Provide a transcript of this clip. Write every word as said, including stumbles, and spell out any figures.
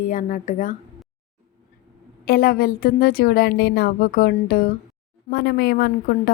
అన్నట్టుగా. ఎలా వెళ్తుందో చూడండి నవ్వుకుంటూ. మనం ఏమనుకుంటాం.